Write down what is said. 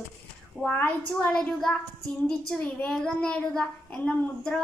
വായിച്ചു വളരുക, ചിന്തിച്ചു വിവേകം നേടുക എന്ന മുദ്ര.